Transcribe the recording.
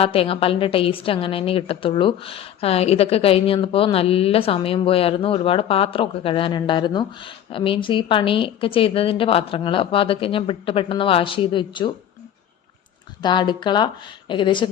തേങ്ങാപ്പാലിന്റെ taste അങ്ങനെ തന്നെ കിട്ടത്തുള്ളൂ. ഇതൊക്കെ കഴിഞ്ഞ് വന്നപ്പോൾ നല്ല സമയം പോയായിരുന്നു. ഒരുപാട് പാത്രമൊക്കെ കഴുകാനുണ്ടായിരുന്നു. മീൻസ് ഈ പണിയൊക്കെ ചെയ്തതിന്റെ പാത്രങ്ങൾ. അപ്പോൾ അതൊക്കെ ഞാൻ പെട്ടെന്ന് വാഷ് ചെയ്ത് വെച്ചു. ഇതാ അടുക്കള ഏകദേശം.